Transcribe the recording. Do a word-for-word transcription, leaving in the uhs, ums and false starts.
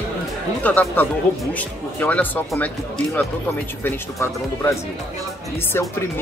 Um puta adaptador robusto, porque olha só como é que o pino é totalmente diferente do padrão do Brasil. Isso é o primeiro.